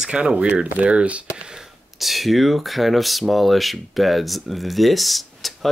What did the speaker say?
It's kind of weird. There's two kind of smallish beds. This